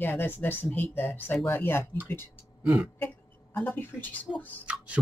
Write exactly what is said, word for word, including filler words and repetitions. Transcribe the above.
Yeah, there's there's some heat there. So uh, yeah, you could Mm. get a lovely fruity sauce.